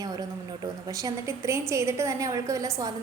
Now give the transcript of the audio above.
ഓരോന്ന് മുന്നോട്ട് പോകുന്നു. പക്ഷേ എന്നിട്ട് ഇത്രയും ചെയ്തിട്ട് തന്നെ അവൾക്ക് വല്ല സ്വാതന്ത്ര്യം.